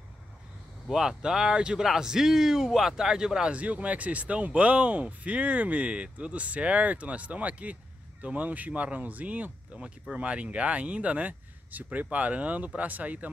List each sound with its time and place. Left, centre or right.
0.8 s speech: centre
3.5 s speech: right